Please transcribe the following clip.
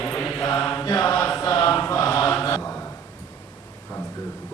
Yassambhāta. Căn cơ.